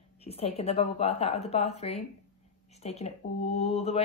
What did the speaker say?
She's taken the bubble bath out of the bathroom. She's taken it all the way.